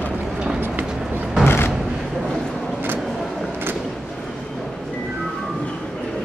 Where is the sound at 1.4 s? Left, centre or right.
Left.